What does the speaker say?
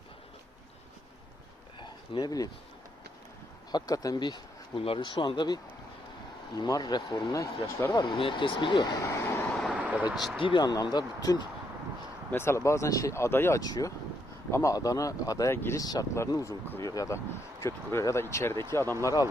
Ne bileyim. Hakikaten bir bunların şu anda bir imar reformuna ihtiyaçları var. Bunu herkes biliyor. Ya da ciddi bir anlamda bütün mesela bazen şey adayı açıyor ama adaya giriş şartlarını uzun kılıyor ya da kötü kılıyor ya da içerideki adamları almıyor.